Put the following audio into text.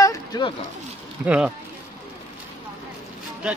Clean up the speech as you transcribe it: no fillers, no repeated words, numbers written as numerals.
这个。这。